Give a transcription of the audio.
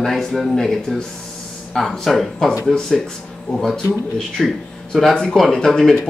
Nice little negative, positive 6 over 2 is 3. So that's the coordinate of the midpoint.